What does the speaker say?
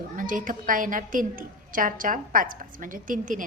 म्हणजे इथं काय येणार? 3 3, 4 4, 5 5, म्हणजे 3 3.